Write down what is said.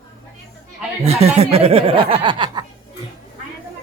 Time મળી ગયો.